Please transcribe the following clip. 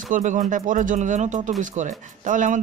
করবে ঘন্টায়, পরের জন্য যেন তত পিস করে। তাহলে আমাদের।